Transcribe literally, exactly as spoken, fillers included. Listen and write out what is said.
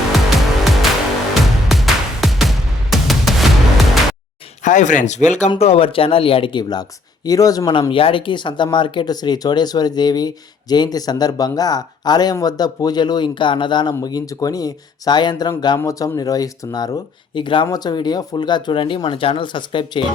Hi friends, welcome to our channel Yadiki Vlogs. ఈరోజు మనం యాడికి సంత మార్కెట్ శ్రీ చౌడేశ్వరి దేవి జయంతి సందర్భంగా ఆలయం వద్ద పూజలు ఇంకా అన్నదానం ముగించుకొని సాయంత్రం గ్రామోత్సవం నిర్వహిస్తున్నారు. ఈ గ్రామోత్సవం వీడియో ఫుల్గా చూడండి, మన ఛానల్ సబ్స్క్రైబ్ చేయండి.